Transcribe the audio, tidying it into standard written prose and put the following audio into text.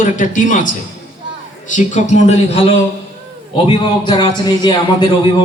একটা টিম আছে, শিক্ষক মণ্ডলী ভালো, অভিভাবক যারা আছেন, এই যে আমাদের অভিভাবক।